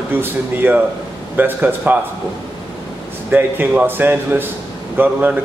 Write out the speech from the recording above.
Producing the best cuts possible. It's Dead King Los Angeles. Go to learn the.